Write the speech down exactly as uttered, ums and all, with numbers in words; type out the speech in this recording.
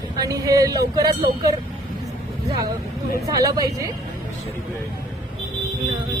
आणि हे लवकरात लवकर झा- झालं पाहिजे. न-